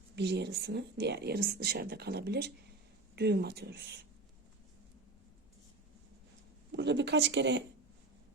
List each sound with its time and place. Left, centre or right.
0.2 s speech: right
6.7 s speech: right